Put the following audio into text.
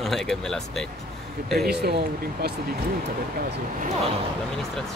Non è che me l'aspetti. È previsto un rimpasto di giunta per caso? No, no, no, l'amministrazione.